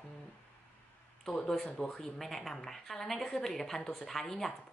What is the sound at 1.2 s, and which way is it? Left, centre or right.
Speech, centre.